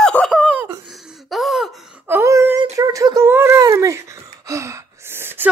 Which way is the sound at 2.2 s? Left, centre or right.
Right.